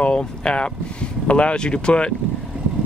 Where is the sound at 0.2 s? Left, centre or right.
Centre.